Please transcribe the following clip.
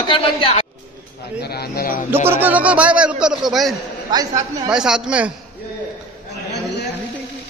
रुको रुको रुको भाई, भाई रुको रुको भाई, भाई साथ में, भाई साथ में।